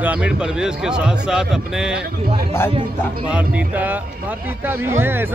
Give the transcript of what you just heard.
ग्रामीण परिवेश के साथ साथ अपने भारतीयता भी है। ऐसा।